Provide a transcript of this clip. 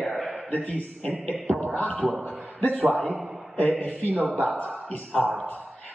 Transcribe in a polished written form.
That is a proper artwork. That's why a female butt is art.